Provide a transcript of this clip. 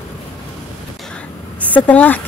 Setelah